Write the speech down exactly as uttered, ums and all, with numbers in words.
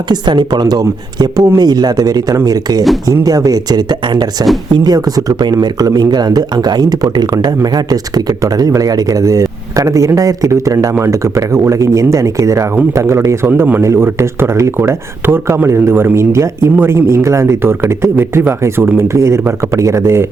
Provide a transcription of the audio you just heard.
பாகிஸ்தானை பொளந்தோம், எப்பவுமே இல்லாத வெறித்தனம் இருக்கு, இந்தியாவை எச்சரித்த ஆண்டர்சன். இந்தியாவுக்கு சுற்றுப்பயணம் மேற்கொள்ளும் இங்கிலாந்து அங்கு ஐந்து போட்டிகள் கொண்ட mega test cricket தொடரில் விளையாடுகிறது. கடந்த இரண்டாயிரத்தி இருபத்தி ரெண்டாம் ஆண்டுக்கு பிறகு உலகின் எந்த அணிக்கு எதிராகவும் தங்களுடைய சொந்த மண்ணில் ஒரு டெஸ்ட் தொடரில் கூட தோற்காமல் இருந்து வரும் இந்தியா இம்முறையும் இங்கிலாந்தை தோற்கடித்து வெற்றி வாகை சூடும் என்று எதிர்பார்க்கப்படுகிறது.